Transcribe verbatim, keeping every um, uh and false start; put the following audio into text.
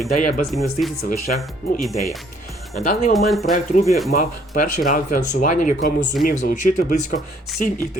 Ідея без інвестицій — це лише, ну, ідея. На даний момент проект Ruby мав перший раунд фінансування, в якому зумів залучити близько сім і три.